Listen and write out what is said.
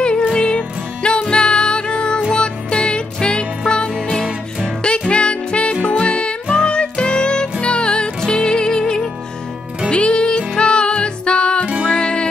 Believe. No matter what they take from me, they can't take away my dignity. Because the